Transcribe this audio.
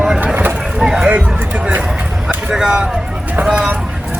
এই 80 টাকা।